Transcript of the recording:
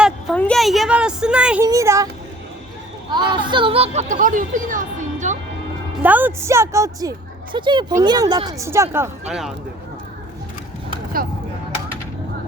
범기야, 이게 바로 스나의 힘이다. 아, 진짜 너무 아깝다. 바로 옆에 지나갔어. 인정? 나도 진짜 아까웠지. 솔직히 범기랑 나 진짜 아까워. 아니, 안 돼요. 자.